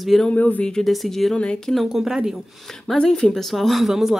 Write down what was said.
Viram o meu vídeo e decidiram, né, que não comprariam. Mas enfim, pessoal, vamos lá.